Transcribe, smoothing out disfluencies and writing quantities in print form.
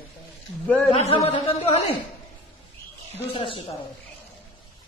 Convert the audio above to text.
बाछा माथा टन दियो हाली। दूसरा शिकार हो।